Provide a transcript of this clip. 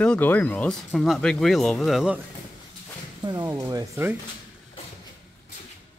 Still going, Rose, from that big wheel over there, look. Went all the way through.